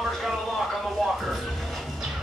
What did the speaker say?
Got a lock on the walker.